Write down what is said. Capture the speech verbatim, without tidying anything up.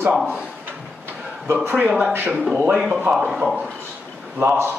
Example, the pre-election Labour Party conference last